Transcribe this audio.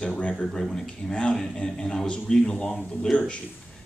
That record right when it came out, and I was reading along with the lyric sheet.